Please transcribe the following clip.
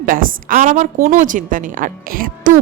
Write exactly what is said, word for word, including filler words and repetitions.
ব্যাস, আর আমার কোনো চিন্তা নেই। আর এত।